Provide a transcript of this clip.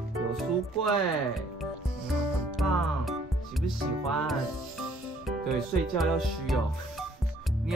有书柜，很棒，喜不喜欢？对，睡觉要虚哦。你。